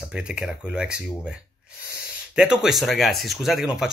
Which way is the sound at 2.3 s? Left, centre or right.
Centre.